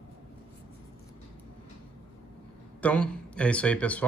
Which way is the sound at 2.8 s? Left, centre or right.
Centre.